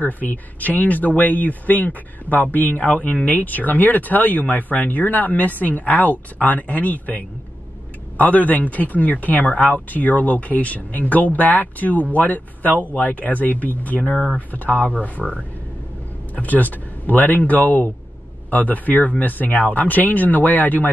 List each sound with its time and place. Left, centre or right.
0.0 s speech: left